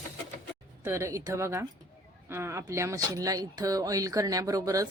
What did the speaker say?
तर इथं बघा, आपल्या मशीनला इथं ऑइल करण्याबरोबरच.